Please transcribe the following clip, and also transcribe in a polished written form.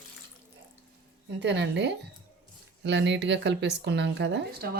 ఇంతేనండి, ఇలా నీట్గా కలిపేసుకున్నాం కదా. స్టవ్.